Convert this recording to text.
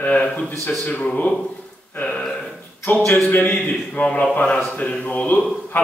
Kuddise Sirruhu. Çok cezbeliydi İmam Rabbani Hazretleri'nin oğlu.